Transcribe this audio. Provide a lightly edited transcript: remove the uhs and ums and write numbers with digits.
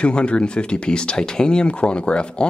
250-piece titanium chronograph on